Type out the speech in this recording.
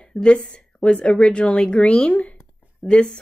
This was originally green. This